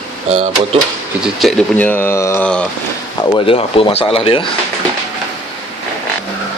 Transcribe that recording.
Apa tu? Kita check dia punya hardware dia, apa masalah dia.